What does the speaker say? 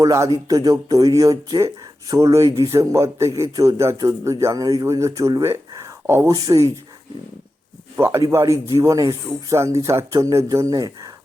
আদিত্য যোগ তৈরি হচ্ছে 16ই ডিসেম্বর থেকে 14 জানুয়ারি পর্যন্ত চলবে। অবশ্যই পারিবারিক জীবনে সুখ শান্তি স্বাচ্ছন্দ্যের জন্যে।